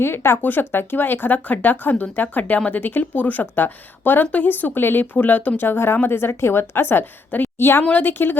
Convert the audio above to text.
टाकू शकता किंवा एखादा खड्डा खांदून त्या खड्ड्यामध्ये देखील पुरू शकता. परंतु ही सुकलेली फुलं तुमच्या घरामध्ये जर ठेवत असाल तर यामुळे देखील.